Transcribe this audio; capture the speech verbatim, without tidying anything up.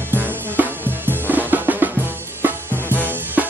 (no speech)